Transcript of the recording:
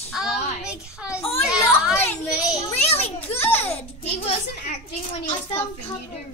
Why? Because Oh, Lachlan, he's really good. He wasn't acting when he was coughing. You do.